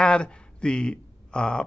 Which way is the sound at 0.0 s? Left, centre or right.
Centre.